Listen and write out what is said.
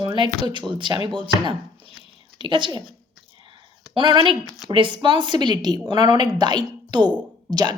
Moonlight তো চলছে, আমি বলছি না, ঠিক আছে? ওনার অনেক রেসপন্সিবিলিটি, ওনার অনেক দায়িত্ব, যার।